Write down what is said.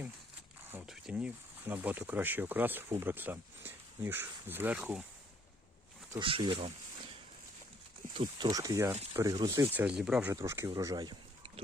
От в тіні набагато кращий окрас Фубракса, ніж зверху в Тоширо. Тут трошки я перегрузив, це зібрав вже трошки врожай.